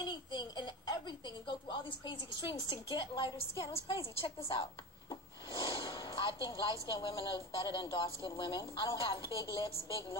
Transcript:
Anything and everything and go through all these crazy extremes to get lighter skin. It was crazy. Check this out. I think light-skinned women are better than dark-skinned women. I don't have big lips, big nose.